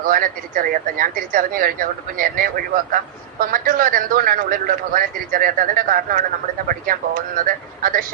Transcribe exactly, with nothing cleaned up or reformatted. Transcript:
ഭഗവാനെ തിരിച്ചറിയാത്ത? ഞാൻ തിരിച്ചറിഞ്ഞു കഴിഞ്ഞു, അതുകൊണ്ട് ഇപ്പൊ എന്നെ ഒഴിവാക്കാം. അപ്പൊ മറ്റുള്ളവർ എന്തുകൊണ്ടാണ് ഉള്ളിലുള്ള ഭഗവാനെ തിരിച്ചറിയാത്തത്? അതിന്റെ കാരണമാണ് നമ്മളിന്ന് പഠിക്കാൻ പോകുന്നത്. അത്.